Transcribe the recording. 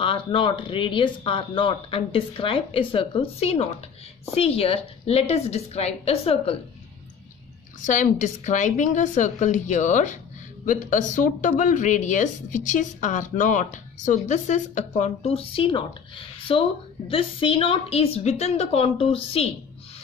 R0, radius R0, and describe a circle C0. See here, let us describe a circle. So I am describing a circle here with a suitable radius, which is R0. So this is a contour C0. So this C0 is within the contour C.